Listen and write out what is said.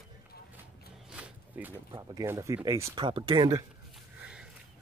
Feeding him propaganda, feeding Ace propaganda.